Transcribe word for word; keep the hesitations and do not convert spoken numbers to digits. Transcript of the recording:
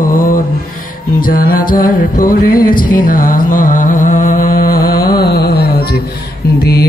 জানাজার পড়েছি নামাজ দিয়ে।